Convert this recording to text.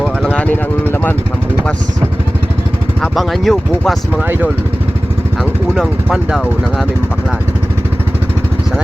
Alanganin ang laman pambukas. Abangan nyo bukas, mga idol, ang unang pandaw ng aming baklan. Sa